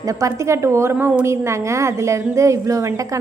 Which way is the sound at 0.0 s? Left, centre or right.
Right.